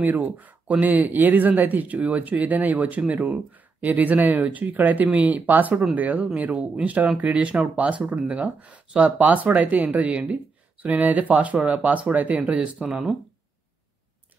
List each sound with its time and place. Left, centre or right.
0.0 s speech: right